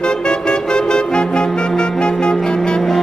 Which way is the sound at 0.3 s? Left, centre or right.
Centre.